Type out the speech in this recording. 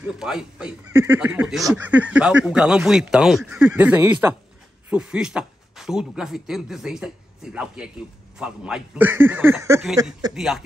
Meu pai, tá de modelo, tá o galã bonitão, desenhista, surfista, tudo, grafiteiro, desenhista, sei lá o que é que eu falo mais, tudo, o que vem de arte.